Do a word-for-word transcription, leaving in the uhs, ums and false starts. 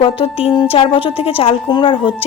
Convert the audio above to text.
গত তিন চার বছর থেকে চাল কুমড়ো আর হচ্ছে।